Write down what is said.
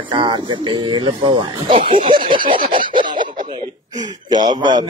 کار چ تیل پوا۔ کیا بات۔